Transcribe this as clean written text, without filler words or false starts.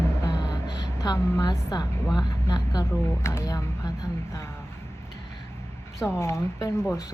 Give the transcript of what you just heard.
Dhammassavanakālo ayambhadantā. สอง เป็นบท